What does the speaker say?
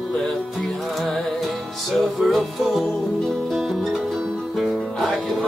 Left behind. Suffer a fool. I can.